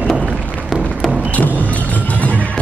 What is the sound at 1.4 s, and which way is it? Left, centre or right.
Music, right.